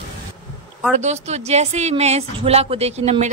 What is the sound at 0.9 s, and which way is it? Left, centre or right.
Speech, right.